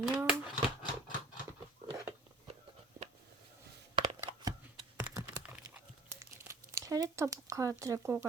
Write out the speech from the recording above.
캐릭터 포카 들고.